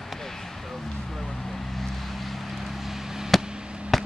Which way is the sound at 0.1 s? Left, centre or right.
Centre.